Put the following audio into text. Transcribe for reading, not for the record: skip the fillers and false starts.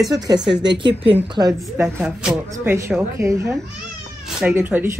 The suitcases, they keep in clothes that are for special occasion, like the traditional.